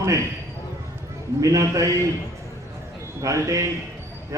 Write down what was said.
Meenatai गालटे.